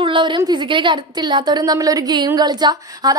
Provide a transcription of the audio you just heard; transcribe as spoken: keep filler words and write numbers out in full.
ഉള്ളവരും ഫിസിക്കലി കരുത്തില്ലാത്തവരും തമ്മിൽ ഒരു ഗെയിം കളിച്ചാൽ അത്.